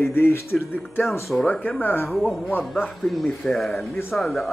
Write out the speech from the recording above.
Değiştirdikten sonra kema huve muvaddah fil misal. Misalde.